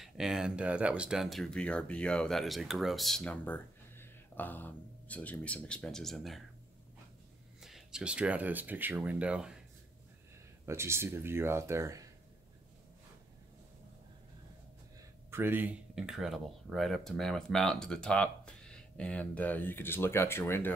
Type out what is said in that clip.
And that was done through VRBO. That is a gross number. So there's gonna be some expenses in there. Let's go straight out to this picture window. Let you see the view out there. Pretty incredible. Right up to Mammoth Mountain to the top. And you could just look out your window.